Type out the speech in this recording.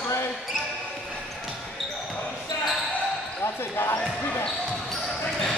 That's it, guys. Rebound.